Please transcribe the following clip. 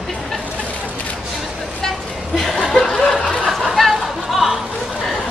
It was pathetic. It fell apart.